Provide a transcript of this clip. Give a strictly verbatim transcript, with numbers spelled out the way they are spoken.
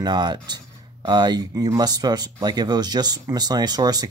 Not. Uh, you, you must, like if it was just Miscellaneousaurus, it